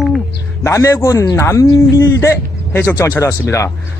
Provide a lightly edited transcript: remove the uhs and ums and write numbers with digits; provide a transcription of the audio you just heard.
남해군 남일대 해수욕장을 찾아왔습니다.